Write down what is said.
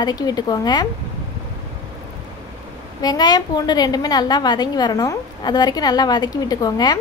வதக்கி விட்டுக்கோங்க. வெங்காயம் பூண்டு ரெண்டுமே நல்லா வதங்கி வரணும். அது வரைக்கும் நல்லா வதக்கி விட்டுக்கோங்க.